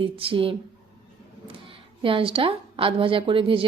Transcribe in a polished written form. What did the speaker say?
দিচ্ছি। পেঁয়াজটা আধ ভাজা করে ভেজে।